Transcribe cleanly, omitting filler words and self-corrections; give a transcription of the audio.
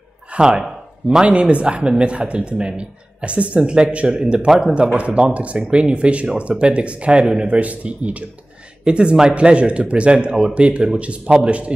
Hi, my name is Ahmed Medhat Eltamamy, Assistant Lecturer in Department of Orthodontics and Craniofacial Orthopedics, Cairo University, Egypt. It is my pleasure to present our paper, which is published in